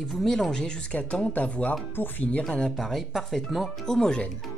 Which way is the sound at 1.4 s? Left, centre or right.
Left.